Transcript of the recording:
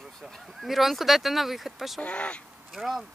Мирон куда-то на выход пошел. Мирон!